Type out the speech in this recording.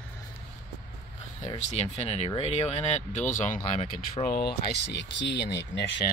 There's the Infinity radio in it, dual zone climate control. I see a key in the ignition.